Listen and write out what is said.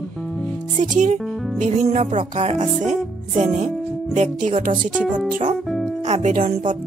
চিঠিৰ বিভিন্ন প্ৰকাৰ আছে, যেনে ব্যক্তিগত চিঠি পত্ৰ, আবেদন পত্ৰ।